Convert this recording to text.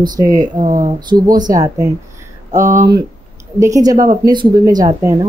दूसरे सूबों से आते हैं। देखिए, जब आप अपने सूबे में जाते हैं ना।